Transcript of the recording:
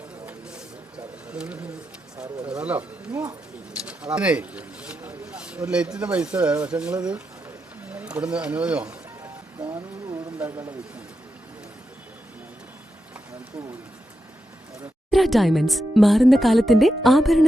അതല്ലോ, അതേ, ഒരു ലൈറ്റിന്റെ പൈസ തരാം. പക്ഷെ നിങ്ങളിത് ഇവിടുന്ന് അനുമതി വേണം. 400 വീടുണ്ടാക്കാനുള്ള പൈസ ഉണ്ട്. 40 വീടുണ്ട്. ഡയമണ്ട്സ്, മാറുന്ന കാലത്തിന്റെ ആഭരണ.